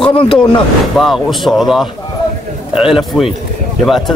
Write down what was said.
Qaban doonaa. Baaq u socda Ceelafweyn dhibaatada.